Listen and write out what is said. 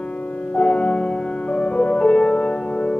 (no speech)